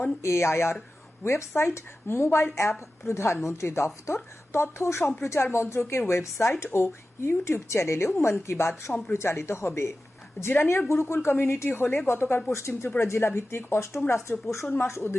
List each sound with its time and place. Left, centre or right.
0.2 s a woman's voice: left